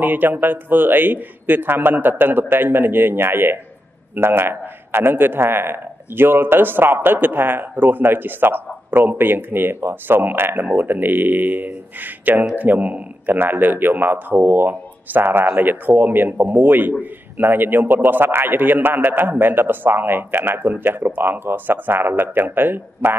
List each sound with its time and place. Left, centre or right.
0.0 s a man's voice: right